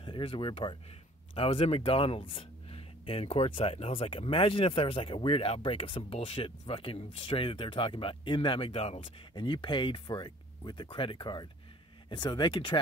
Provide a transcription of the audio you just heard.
Here's the weird part. I was in McDonald's in Quartzsite, and I was like, imagine if there was like a weird outbreak of some bullshit fucking strain that they're talking about in that McDonald's, and you paid for it with a credit card. And so they can track.